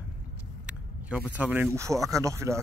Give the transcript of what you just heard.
Ich glaube, jetzt haben wir den UFO-Acker doch wieder.